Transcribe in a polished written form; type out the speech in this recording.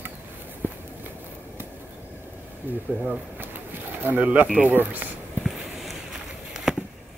See if they have any leftovers.